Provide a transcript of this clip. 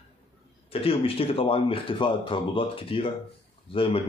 كتير بيشتكي طبعا من اختفاء الترددات كتيرة زي.